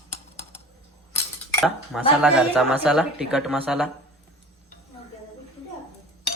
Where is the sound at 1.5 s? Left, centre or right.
Centre.